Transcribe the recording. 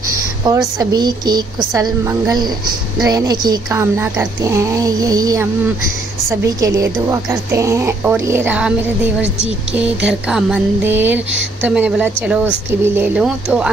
और सभी की कुशल मंगल रहने की कामना करते हैं। यही हम सभी के लिए दुआ करते हैं। और ये रहा मेरे देवर जी के घर का मंदिर, तो मैंने बोला चलो उसकी भी ले लूँ। तो।